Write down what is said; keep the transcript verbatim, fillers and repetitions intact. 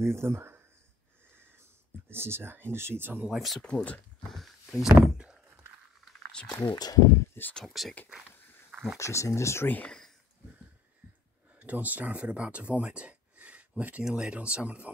Move them. This is an industry that's on life support. Please don't support this toxic, noxious industry. Don Stanford about to vomit, lifting the lid on salmon vomit.